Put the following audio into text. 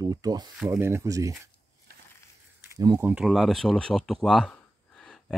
Tutto va bene così. Andiamo a controllare solo sotto qua.